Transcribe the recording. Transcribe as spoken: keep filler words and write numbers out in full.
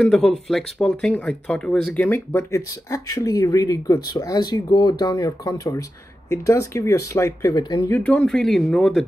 The whole FlexBall thing, I thought it was a gimmick, but it's actually really good. So as you go down your contours, it does give you a slight pivot, and you don't really know the